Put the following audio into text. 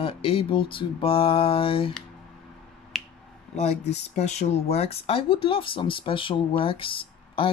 Able to buy like this special wax. I would love some special wax. I